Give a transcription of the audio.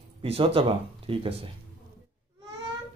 পিছত যাবা, ঠিক আছে।